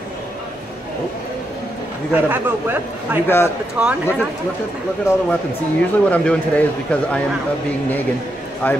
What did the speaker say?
Oh. You got I have a whip, I have a baton, Look at all the weapons. See, usually what I'm doing today is because I am being Negan. I'm